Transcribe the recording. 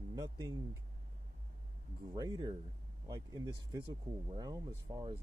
Nothing greater, like in this physical realm, as far as